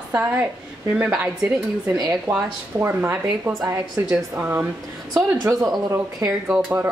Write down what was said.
Side. Remember, I didn't use an egg wash for my bagels. I actually just sort of drizzled a little Kerrygold butter.